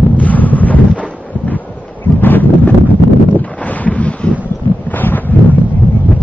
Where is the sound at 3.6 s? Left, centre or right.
Left.